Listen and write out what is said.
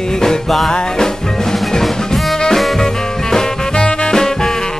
Goodbye.